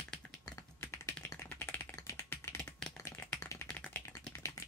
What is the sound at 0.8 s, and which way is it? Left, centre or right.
Typing, left.